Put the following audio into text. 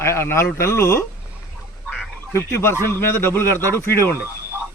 4 టన్నులు 50% మీద డబ్బులు కడతాడు, ఫీడ్ ఇవ్వండి.